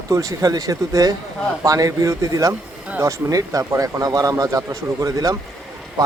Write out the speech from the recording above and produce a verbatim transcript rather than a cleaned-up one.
তুলসীখালী সেতুতে পানির বিরতি দিলাম দশ মিনিট, তারপর এখন আবার আমরা যাত্রা শুরু করে দিলাম।